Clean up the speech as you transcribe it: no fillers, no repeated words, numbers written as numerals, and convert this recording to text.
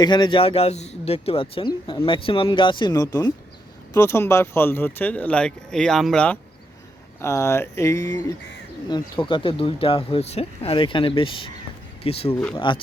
এখানে যা গাছ দেখতে পাচ্ছেন ম্যাক্সিমাম গাছই নতুন, প্রথমবার ফল ধরছে। লাইক এই আমড়া, এই থোকাতে দুইটা হয়েছে, আর এখানে বেশ কিছু আছে।